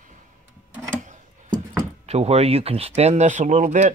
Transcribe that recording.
to where you can spin this a little bit.